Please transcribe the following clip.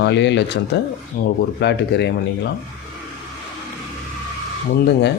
4 லட்சத்தை உங்களுக்கு ஒரு பிளாட்டுக்கு கிரயம் பண்ணிக்கலாம். முந்துங்க.